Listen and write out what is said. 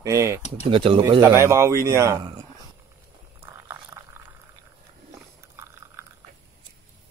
Nih. Tinggal celup aja. Tanahnya Bang Awi ini ya.